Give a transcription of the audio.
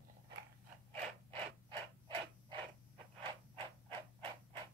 (no speech)